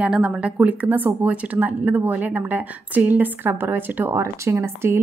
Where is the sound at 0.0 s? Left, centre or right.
Centre.